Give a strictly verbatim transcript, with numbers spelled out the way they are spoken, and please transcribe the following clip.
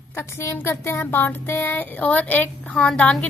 तकसीम करते हैं, बांटते हैं और एक ख़ानदान की।